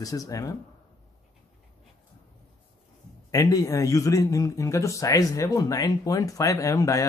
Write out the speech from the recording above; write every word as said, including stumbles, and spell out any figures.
This is M M and usually इनका जो size है वो nine point five M M dia.